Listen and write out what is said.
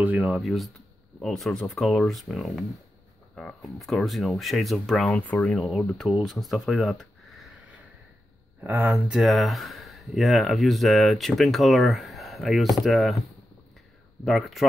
You know, I've used all sorts of colors, you know, of course, you know, shades of brown for, you know, all the tools and stuff like that. And yeah, I've used chipping color. I used dark.